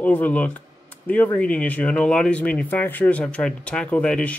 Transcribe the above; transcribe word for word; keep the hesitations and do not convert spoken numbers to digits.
Overlook the overheating issue. I know a lot of these manufacturers have tried to tackle that issue.